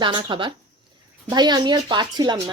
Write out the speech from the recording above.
দানা খাবার। ভাই আমি আর পারছিলাম না।